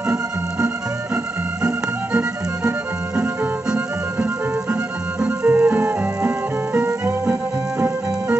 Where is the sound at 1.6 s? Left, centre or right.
Centre; by 7.9 s right.